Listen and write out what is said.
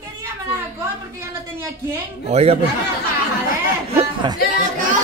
Quería me la sacó porque ya no tenía quien. Oiga, pues.